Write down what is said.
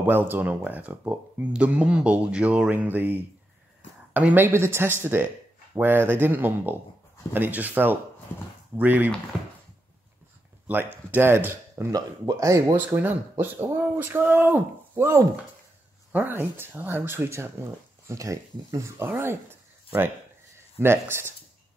Well done or whatever. But the mumble during the... I mean, maybe they tested it where they didn't mumble and it just felt really like dead and not, hey, what's going on? What's going on? Whoa. All right. Hello, sweetheart. Okay. All right. Right. Next.